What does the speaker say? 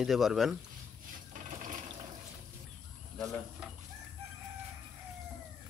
নিতে পারবেন।